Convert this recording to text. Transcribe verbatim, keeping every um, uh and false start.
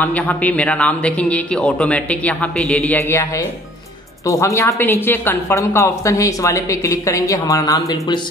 हम यहाँ पे मेरा नाम देखेंगे कि ऑटोमेटिक यहाँ पे ले लिया गया है। तो हम यहाँ पे नीचे कंफर्म का ऑप्शन है, इस वाले पे क्लिक करेंगे, हमारा नाम बिल्कुल।